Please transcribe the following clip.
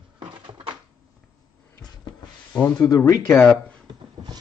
On to the recap.